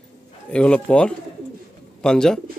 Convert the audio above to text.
এ হলো পর পাঞ্জা।